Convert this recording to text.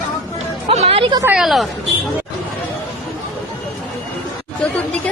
ও মারি কোথায় গেল? চতুর্দিকে।